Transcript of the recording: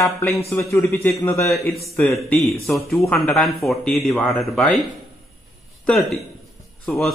Saplings വെച്ച് പിടിപ്പിച്ചേക്കുന്നത്? It's 30. So 240 divided by 30. So.